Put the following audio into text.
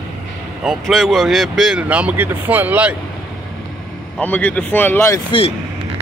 Don't play with him here business. I'm gonna get the front light. I'm gonna get the front light fixed.